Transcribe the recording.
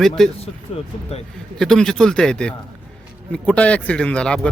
ते तुमचे चुलते आहे ते. आणि कुठं ॲक्सिडेंट झाला, अपघात?